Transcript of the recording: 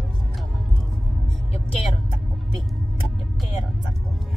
Eu quero tacopi. Eu quero tacopi.